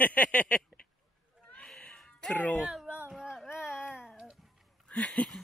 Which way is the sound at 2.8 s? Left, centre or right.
Right.